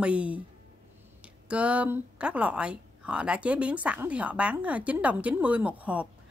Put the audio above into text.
Mì, cơm các loại họ đã chế biến sẵn thì họ bán 9 đồng 90 một hộp.